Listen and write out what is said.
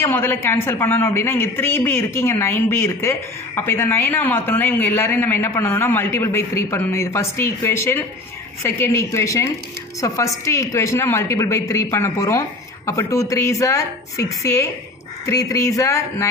முதல்ல கேன்சல் பண்ணணும் அப்படின்னா இங்கே 3b இருக்குது, இங்கே 9b இருக்குது. அப்போ இதை 9ஆக மாற்றணும்னா இவங்க எல்லாரையும் நம்ம என்ன பண்ணணும்னா மல்டிபிள் பை 3 பண்ணணும். இது first equation, second equation. So first ஈக்குவேஷனை மல்டிபிள் பை 3 பண்ண போகிறோம். அப்போ 2 3 are 6a, 3 3 are 9.